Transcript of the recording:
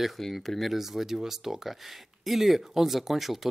Ехали, например, из Владивостока. Или он закончил тот